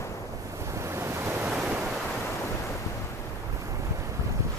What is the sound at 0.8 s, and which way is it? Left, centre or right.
Waves, right.